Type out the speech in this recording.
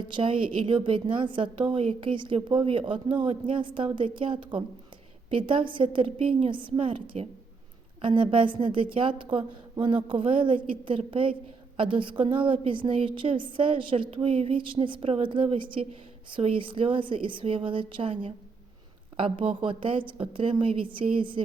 Величає і любить нас за того, який з любові одного дня став дитятком, піддався терпінню смерті. А небесне дитятко, воно ковилить і терпить, а досконало пізнаючи все, жертвує вічній справедливості свої сльози і своє величання. А Бог Отець отримає від цієї землі.